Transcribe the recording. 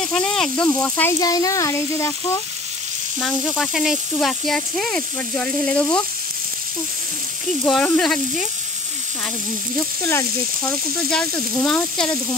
এখানে একদম বসাই যায় না। আর এই যে দেখো মাংস কষানো একটু বাকি আছে, এরপর জল ঢেলে দেবো। উফ, কি গরম লাগছে আর বিরক্ত লাগছে। খড়কুটো জাল তো ধোঁয়া হচ্ছে, আর।